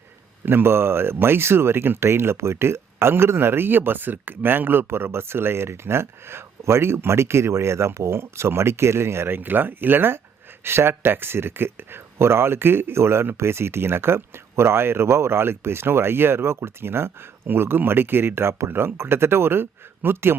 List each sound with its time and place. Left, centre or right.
0.4 s speech: right